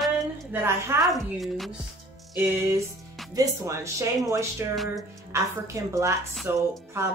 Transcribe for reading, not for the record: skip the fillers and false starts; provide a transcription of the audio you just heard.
One that I have used is this one, SheaMoisture African Black Soap.